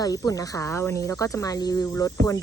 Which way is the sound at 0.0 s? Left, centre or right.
Left.